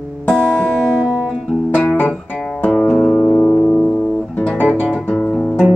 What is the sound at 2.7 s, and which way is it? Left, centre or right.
Music, centre.